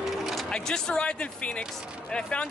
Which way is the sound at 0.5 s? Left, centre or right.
Centre.